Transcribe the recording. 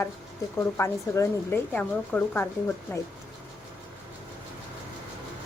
ते कडू पाणी सगळं निघले, त्यामुळं कडू कारले होत नाहीत.